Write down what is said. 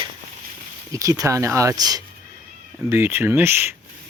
İki tane ağaç büyütülmüş.